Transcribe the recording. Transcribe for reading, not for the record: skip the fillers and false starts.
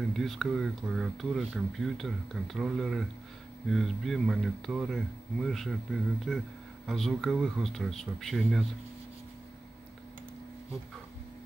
Дисковые, клавиатура, компьютер, контроллеры, USB, мониторы, мыши, PVT, а звуковых устройств вообще нет. Оп.